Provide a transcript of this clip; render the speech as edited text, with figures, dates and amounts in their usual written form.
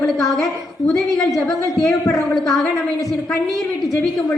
உதவிகள் ஜெபங்கள் தேவைப்படுறவங்களுக்காக நம்ம என்ன செய்யணும்? கண்ணீர் விட்டு ஜெபிக்கும்.